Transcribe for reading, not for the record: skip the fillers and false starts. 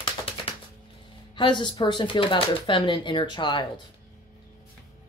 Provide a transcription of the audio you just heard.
How does this person feel about their feminine inner child?